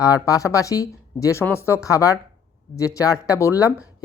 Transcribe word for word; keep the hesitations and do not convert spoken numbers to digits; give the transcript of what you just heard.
আর পাশাপাশি যে সমস্ত খাবার, যে চার্টটা বললাম।